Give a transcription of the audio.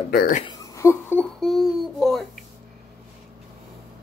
There. Boy.